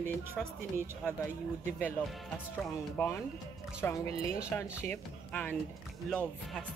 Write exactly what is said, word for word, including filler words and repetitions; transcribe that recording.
In trusting each other, you develop a strong bond, strong relationship, and love has.